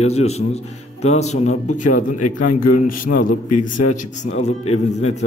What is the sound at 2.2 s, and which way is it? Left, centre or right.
Speech, left.